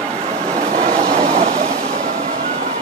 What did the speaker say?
(no speech)